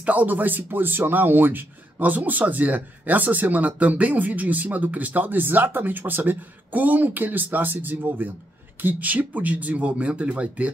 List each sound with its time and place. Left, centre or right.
0.0 s speech: right